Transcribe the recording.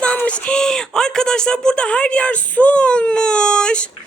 Hii, arkadaşlar burada her yer su olmuş.